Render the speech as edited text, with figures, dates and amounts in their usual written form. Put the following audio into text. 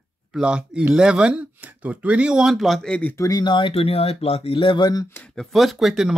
plus 11. So 21 plus 8 is 29, 29 plus 11. The first question